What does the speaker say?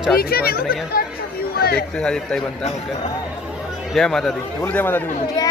Charging point नहीं है, तो देखते हैं शायद इतना ही बनता है। ओके, जय माता दी बोलो, जय माता दी बोलो।